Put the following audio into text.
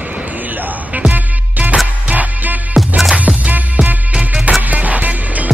Gila.